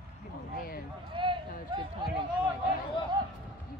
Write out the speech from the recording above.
Oh man, that was good timing for my guy.